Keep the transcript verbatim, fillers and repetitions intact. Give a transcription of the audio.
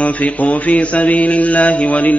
أنفقوا في سبيل الله.